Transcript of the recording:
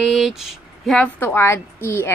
You have to add